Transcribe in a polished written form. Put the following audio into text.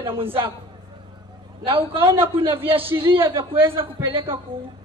Na mwenzako na ukaona kuna viashiria vya kuweza kupeleka.